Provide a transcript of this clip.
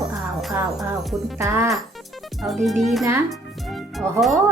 อ้าวอ้าวอ้าวคุณตา เอาดีๆนะ โอ้โห